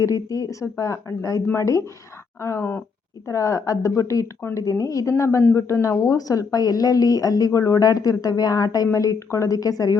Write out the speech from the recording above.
ಈ ರೀತಿ ಸ್ವಲ್ಪ ಇದು ಮಾಡಿ ಈ ಥರ ಅದ್ಬಿಟ್ಟು ಇಟ್ಕೊಂಡಿದ್ದೀನಿ. ಇದನ್ನು ಬಂದ್ಬಿಟ್ಟು ನಾವು ಸ್ವಲ್ಪ ಎಲ್ಲೆಲ್ಲಿ ಹಲ್ಲಿಗಳು ಓಡಾಡ್ತಿರ್ತವೆ ಆ ಟೈಮಲ್ಲಿ ಇಟ್ಕೊಳ್ಳೋದಕ್ಕೆ ಸರಿ.